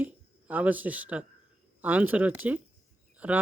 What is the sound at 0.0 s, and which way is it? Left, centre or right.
A man's voice, centre.